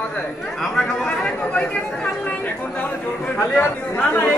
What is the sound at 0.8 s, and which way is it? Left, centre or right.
Speech, centre.